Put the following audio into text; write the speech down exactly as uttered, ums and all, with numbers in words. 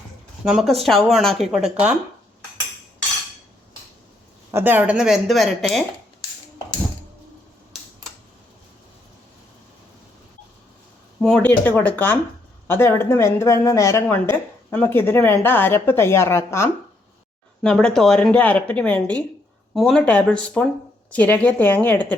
നമുക്ക് സ്റ്റൗ ഓണാക്കി കൊടുക്കാം. അത് അവിടെ നിന്ന് വെന്ത് വരട്ടെ. മൂടിയിട്ട് കൊടുക്കാം. അത് എവിടെ നിന്ന് വെന്ത് വരുന്ന നേരം കൊണ്ട് നമുക്കിതിന് വേണ്ട അരപ്പ് തയ്യാറാക്കാം. നമ്മുടെ തോരന്റെ അരപ്പിന് വേണ്ടി മൂന്ന് ടേബിൾ സ്പൂൺ ചിരകിയ തേങ്ങ എടുത്തിട്ടുണ്ട്.